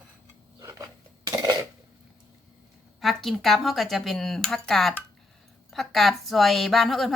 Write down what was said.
ผักกินกับเฮาก็จะเป็นผักกาด ผักกาดซอยบ้านเฮาเอิ้น